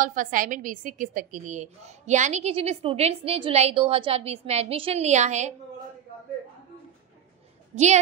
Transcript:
Assignment 20 से 21 तक के लिए, यानी कि जिन स्टूडेंट्स ने जुलाई 2020 में एडमिशन लिया है, ये।